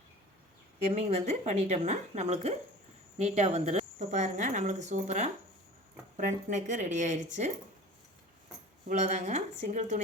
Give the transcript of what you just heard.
Hemming வந்து பண்ணிட்டோம்னா நம்மளுக்கு நீட்டாக வந்துடும். இப்போ பாருங்கள், நம்மளுக்கு சூப்பராக front neck ready ஆயிடுச்சு. இவ்வளோதாங்க. சிங்கிள் துணி.